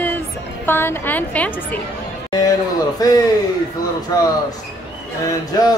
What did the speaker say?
Fun and fantasy. And a little faith, a little trust, and just.